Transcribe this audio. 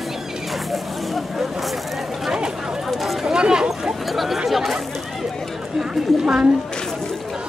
បាន។